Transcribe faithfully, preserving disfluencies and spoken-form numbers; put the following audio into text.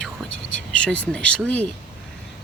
Ходять, щось знайшли.